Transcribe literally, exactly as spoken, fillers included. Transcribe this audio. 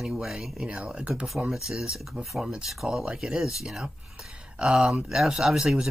Anyway, you know, a good performance is a good performance. Call it like it is, you know. Um, that was, obviously was.